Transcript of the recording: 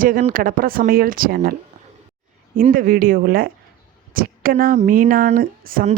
ஜெகன் கடப்பர சமையல் சேனல். இந்த வீடியோவில் சிக்கனா மீனான்னு.